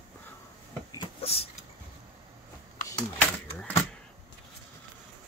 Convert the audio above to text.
This key here.